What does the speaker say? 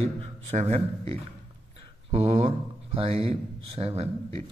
7 8, 4 5 7 8।